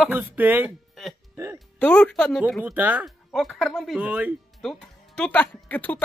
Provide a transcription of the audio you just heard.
Cuspei. Tu no Vou botar. Ô, Carlambida. Oi. Tu tá.